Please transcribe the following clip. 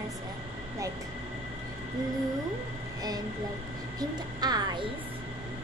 Has like blue and like pink eyes.